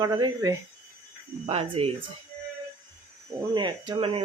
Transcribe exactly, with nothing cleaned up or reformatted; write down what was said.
কটা দেখবে বাজে? এই যে পৌনে একটা, মানে।